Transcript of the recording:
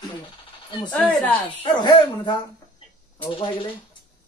এই দাস। ৰহে মনে থা। অ, কোৱা গেলে।